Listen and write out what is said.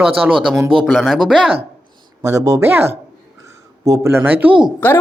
चालू होता म्हणून बोपला नाही बब्या, माझा बोब्या बोपला नाही तू का रे?